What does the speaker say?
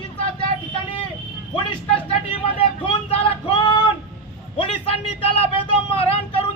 त्या ठिकाणी पोलीस कस्टडीमध्ये खून झाला, खून. पोलिसांनी त्याला बेदम मारहाण करून.